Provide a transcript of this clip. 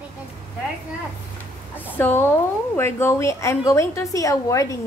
Because there's not. Okay. So, I'm going to say a word in